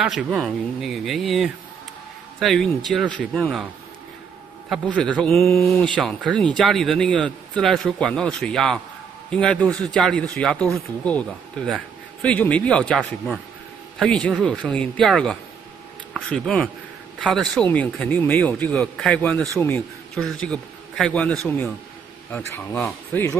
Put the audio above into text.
加水泵那个原因在于你接了水泵呢，它补水的时候嗡嗡嗡响，可是你家里的那个自来水管道的水压，应该都是家里的水压都是足够的，对不对？所以就没必要加水泵，它运行的时候有声音。第二个，水泵它的寿命肯定没有这个开关的寿命，就是这个开关的寿命，长啊。所以说。